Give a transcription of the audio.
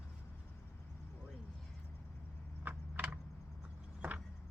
Uy.